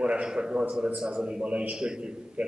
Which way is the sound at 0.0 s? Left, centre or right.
Right.